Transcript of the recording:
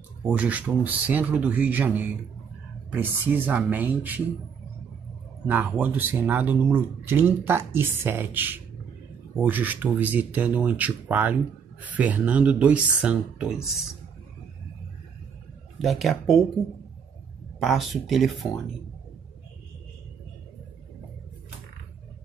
Hoje eu estou no centro do Rio de Janeiro, precisamente na Rua do Senado, número 37. Hoje estou visitando o antiquário Fernando dos Santos. Daqui a pouco passo o telefone.